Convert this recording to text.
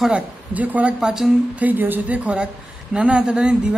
જે ખોરાક પાચન થઈ ગયો છે તે ખોરાક નાના આંતરડાની દિવાલ.